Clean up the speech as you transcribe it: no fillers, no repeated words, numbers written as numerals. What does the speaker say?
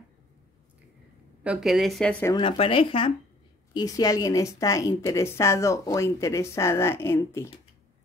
Lo que deseas en una pareja y si alguien está interesado o interesada en ti.